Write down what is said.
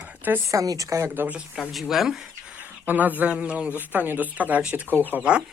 To jest samiczka, jak dobrze sprawdziłem. Ona ze mną zostanie do stada, jak się tylko uchowa.